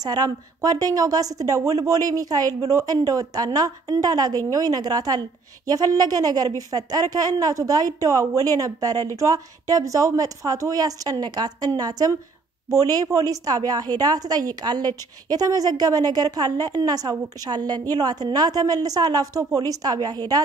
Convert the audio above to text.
አይሰራም። ጓደኛው ጋር ስትደውል ቦሌ ሚካኤል ብሎ እንደወጣና እንዳላገኘው ይነግራታል። የፈለገ ነገር ቢፈጠር ከእናቱ ጋር ይደዋወል የነበረ ልጇ ደብዛው መጥፋቱ ያስጨነቃት እናትም ቦሌ ፖሊስ ጣቢያ ሄዳ ትጠይቃለች። የተመዘገበ ነገር ካለ እናሳውቅሻለን ይሏትና ተመልሳ ላፍቶ ፖሊስ ጣቢያ ሄዳ።